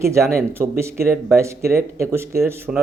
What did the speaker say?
কি জানেন 24 carat, 22 carat, 21 carat সোনার?